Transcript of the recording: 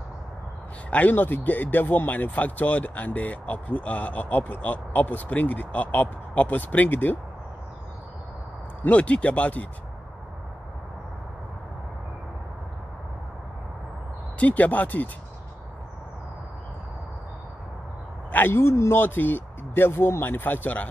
Are you not a devil manufactured and up spring? No, think about it. Think about it. Are you not a devil manufacturer?